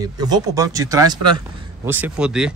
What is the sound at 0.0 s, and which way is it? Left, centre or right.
A man's voice, centre.